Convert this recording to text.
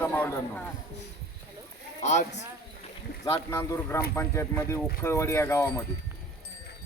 मावल्यांनो, आज जाटनांदूर ग्रामपंचायतमध्ये उखळवाडी या गावामध्ये.